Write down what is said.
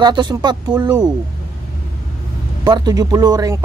140/70 ring.